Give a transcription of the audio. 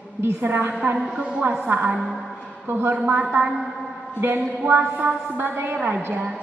Diserahkan kekuasaan, kehormatan, dan kuasa sebagai raja.